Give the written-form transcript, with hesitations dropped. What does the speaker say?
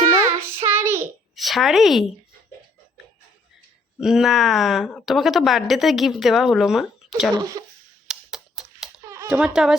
শাড়ি। শাড়ি? না, তোমাকে তো বার্থডেতে গিফট দেওয়া হলো মা। চলো, তোমার তো আবার।